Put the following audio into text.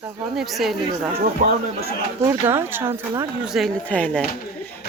Falan hepsi 50 lira. Burada çantalar 150 TL.